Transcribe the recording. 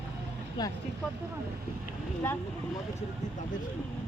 Plastic পদ্ম না, তোমাকে ছেড়ে দিই তাদের।